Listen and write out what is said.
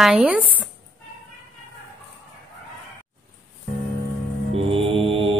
Lines.